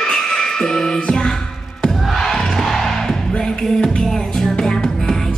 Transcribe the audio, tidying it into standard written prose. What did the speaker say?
그대여 왜 그렇게 쳐다보나요?